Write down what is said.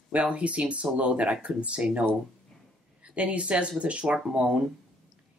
Well, he seemed so low that I couldn't say no. Then he says with a short moan,